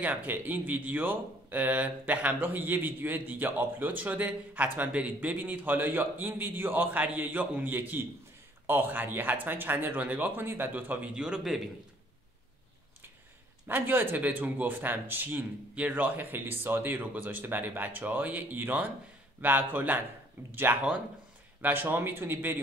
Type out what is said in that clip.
بگم که این ویدیو به همراه یه ویدیو دیگه آپلود شده، حتما برید ببینید. حالا یا این ویدیو آخریه یا اون یکی آخریه، حتما channel رو نگاه کنید و دوتا ویدیو رو ببینید. من یادته بهتون گفتم چین یه راه خیلی ساده رو گذاشته برای بچه های ایران و کلا جهان و شما می‌تونید بری.